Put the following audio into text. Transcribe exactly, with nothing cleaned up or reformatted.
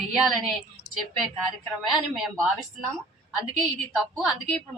చెయ్యాలని చెప్పే కార్యక్రమమే అని మేము భావిస్తున్నాము. అందుకే ఇది తప్పు. అందుకే ఇప్పుడు.